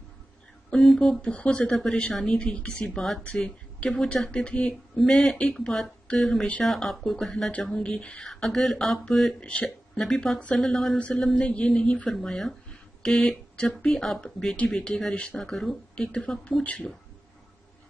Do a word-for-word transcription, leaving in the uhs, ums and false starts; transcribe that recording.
उनको बहुत ज़्यादा परेशानी थी किसी बात से कि वो चाहते थे। मैं एक बात हमेशा आपको कहना चाहूँगी, अगर आप नबी पाक सल्लल्लाहु अलैहि वसल्लम ने ये नहीं फरमाया कि जब भी आप बेटी बेटे का रिश्ता करो, एक दफ़ा पूछ लो।